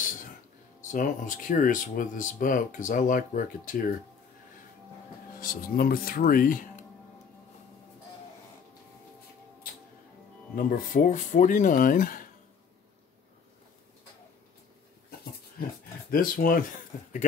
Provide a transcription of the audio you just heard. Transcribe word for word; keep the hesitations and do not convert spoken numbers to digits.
So I was curious what this is about because I like Recettear. So number three, number four forty-nine. This one, I got.